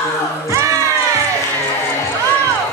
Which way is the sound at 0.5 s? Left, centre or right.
Right.